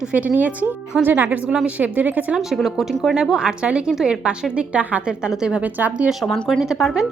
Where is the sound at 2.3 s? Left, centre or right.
Centre.